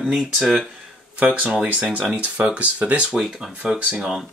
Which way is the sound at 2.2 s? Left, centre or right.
Right.